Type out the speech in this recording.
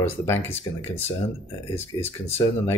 As the bank is concerned, and they